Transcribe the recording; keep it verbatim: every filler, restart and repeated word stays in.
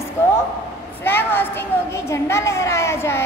इसको flag hosting होगी, झंडा लहराया जाएगा।